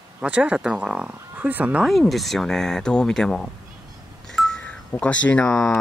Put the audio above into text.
間違いだったのかな。富士山ないんですよね。どう見ても。おかしいな。